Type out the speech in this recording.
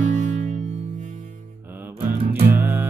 Habanyago.